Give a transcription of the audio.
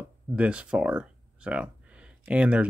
this far. So, and there's